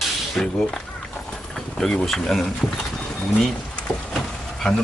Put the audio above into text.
그리고 여기 보시면은 문이 반으로.